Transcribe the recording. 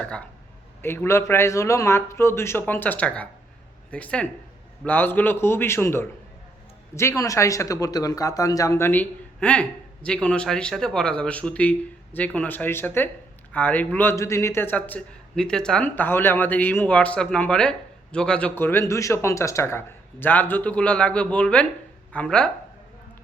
টাকা। এইগুলোর প্রাইস হলো মাত্র 250 টাকা। দেখছেন, ব্লাউজগুলো খুবই সুন্দর, যে কোনো শাড়ির সাথে পরতে পারেন, কাতান, জামদানি, হ্যাঁ, যে কোনো শাড়ির সাথে পরা যাবে, সুতি, যে কোনো শাড়ির সাথে। আর এগুলো যদি নিতে চান তাহলে আমাদের ইমো হোয়াটসঅ্যাপ নাম্বারে যোগাযোগ করবেন। 250 টাকা। যার যতগুলো লাগবে বলবেন, আমরা।